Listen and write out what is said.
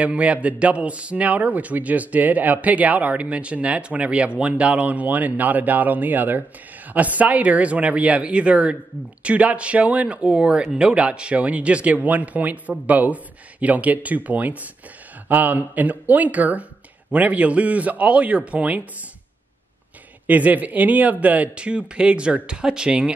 And we have the double snouter, which we just did. A pig out, I already mentioned that. It's whenever you have one dot on one and not a dot on the other. A sider is whenever you have either two dots showing or no dots showing. You just get 1 point for both. You don't get 2 points. An oinker, whenever you lose all your points, is if any of the two pigs are touching